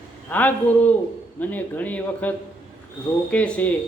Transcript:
આ ગુરુ મને ઘણી વખત રોકે છે.